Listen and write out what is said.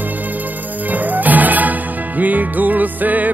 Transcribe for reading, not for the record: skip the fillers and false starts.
Mi dulce.